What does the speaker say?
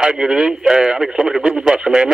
Waxaa geeriday aniga isla marka gurmud baan sameynay.